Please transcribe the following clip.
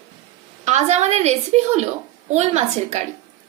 আজ আমাদের রেসিপি হলো ওল মাছের কারি।